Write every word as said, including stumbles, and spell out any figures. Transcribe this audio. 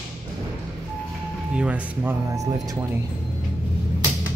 U S Modernized Lift twenty.